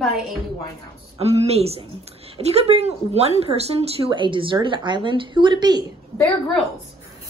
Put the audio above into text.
By Amy Winehouse. Amazing. If you could bring one person to a deserted island, who would it be? Bear Grylls.